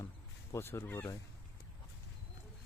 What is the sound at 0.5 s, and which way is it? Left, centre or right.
Speech, left.